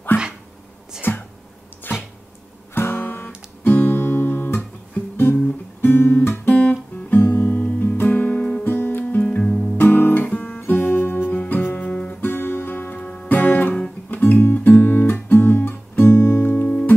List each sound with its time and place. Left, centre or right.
1.0 s a sound: left
2.7 s guitar: left
6.5 s guitar: left
8.6 s music: left
9.8 s guitar: left
10.2 s guitar: left
10.7 s music: left
11.7 s guitar: left
12.2 s guitar: left
13.3 s guitar: left
16.6 s music: left